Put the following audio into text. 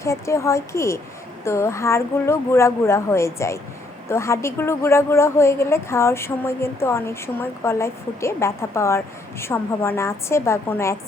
ক্ষেত্রে হয় কি, তো হাড়গুলো গুঁড়া গুঁড়া হয়ে যায়। তো হাড্ডিগুলো গুঁড়া গুঁড়া হয়ে গেলে খাওয়ার সময় কিন্তু অনেক সময় গলায় ফুটে ব্যথা পাওয়ার সম্ভাবনা আছে বা কোনো।